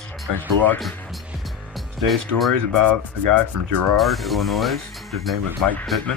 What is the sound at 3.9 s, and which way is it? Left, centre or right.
Speech, centre.